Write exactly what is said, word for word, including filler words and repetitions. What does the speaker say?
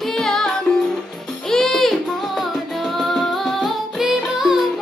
ମୁଁ ଏ ମନ ପ୍ରେମ।